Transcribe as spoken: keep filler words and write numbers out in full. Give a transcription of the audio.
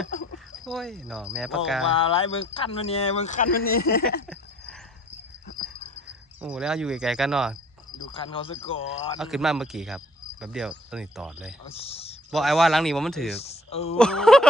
โอ้ยเนาะแม่ปากกา มาไล่เบิ่งคันมันเนี่ยเบิ่งคันมันนี่ โอ้แล้วอยู่ไกลๆกันเนาะ ดูคันเขาซะก่อน เอาขึ้นมาเมื่อกี้ครับแบบเดียวตอนนี้ตอดเลยบอกไอ้ว่าหลังนี้ว่ามันถือ เออ